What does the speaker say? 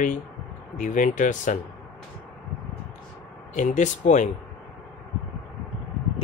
The Winter Sun. In this poem, the